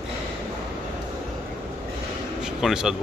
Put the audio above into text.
Kako oni sad.